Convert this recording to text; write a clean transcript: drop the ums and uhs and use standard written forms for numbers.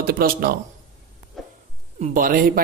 ପ୍ରଶ୍ନ, ବରେହି।